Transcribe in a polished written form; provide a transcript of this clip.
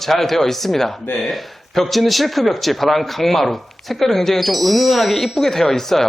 잘 되어 있습니다. 네. 벽지는 실크 벽지, 바닥은 강마루. 색깔이 굉장히 좀 은은하게 이쁘게 되어 있어요.